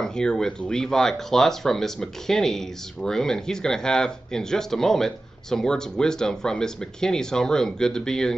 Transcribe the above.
I'm here with Levi Kluss from Miss McKinney's room, and he's going to have, in just a moment, some words of wisdom from Miss McKinney's homeroom. Good to be in